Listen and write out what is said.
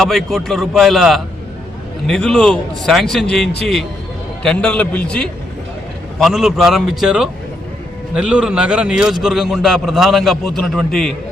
50 కోట్ల రూపాయల నిధులు శాంక్షన్ చేయించి టెండర్లు పిలిచి పనులు ప్రారంభించారు. నెల్లూరు నగర నియోజకవర్గం గుండా ప్రధానంగా పోతున్నటువంటి